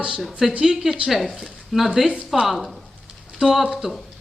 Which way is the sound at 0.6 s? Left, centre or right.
Centre.